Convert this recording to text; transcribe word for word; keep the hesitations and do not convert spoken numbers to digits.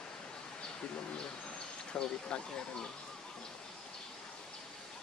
ពីមុនខឹងវាដាច់អែហ្នឹង។